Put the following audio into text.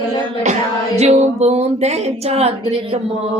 लपटायो। ज्यों बूंदे चात्रिक।